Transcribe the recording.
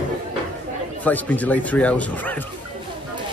Flight's been delayed 3 hours already.